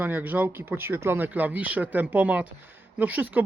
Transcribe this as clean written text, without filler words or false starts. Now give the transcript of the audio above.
Grzałki, podświetlone klawisze, tempomat, no wszystko.